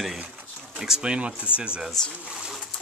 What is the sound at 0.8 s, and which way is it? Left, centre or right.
Speech, centre.